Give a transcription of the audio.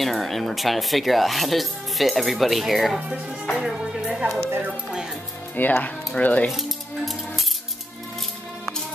Dinner, and we're trying to figure out how to fit everybody here. Christmas dinner, we're gonna have a better plan. Yeah, really.